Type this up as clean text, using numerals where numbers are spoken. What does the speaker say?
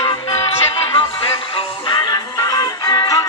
Siempre Prosecco.